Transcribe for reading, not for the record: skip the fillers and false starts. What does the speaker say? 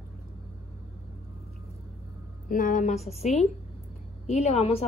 Nada más así. Y le vamos a